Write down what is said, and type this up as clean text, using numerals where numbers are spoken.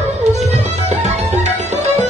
(no speech)